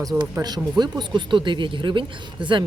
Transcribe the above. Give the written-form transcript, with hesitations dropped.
Показувала в першому випуску 109 гривень замість.